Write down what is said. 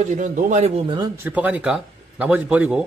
나머지는 너무 많이 부으면은 질퍽하니까 나머지 버리고.